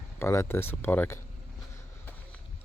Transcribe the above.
Palety, suporek.